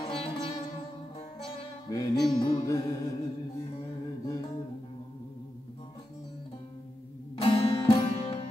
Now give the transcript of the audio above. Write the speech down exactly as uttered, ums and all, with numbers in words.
Benim bu derdime derman.